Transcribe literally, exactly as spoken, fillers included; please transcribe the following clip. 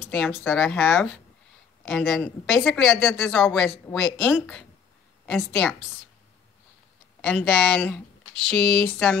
Stamps that I have. And then basically I did this all with, with ink and stamps. And then she sent